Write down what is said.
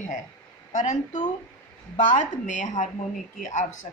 है, परंतु बाद में हारमोनी की आवश्यकता।